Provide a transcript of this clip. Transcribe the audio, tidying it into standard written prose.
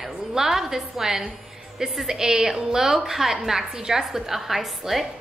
I love this one. This is a low cut maxi dress with a high slit.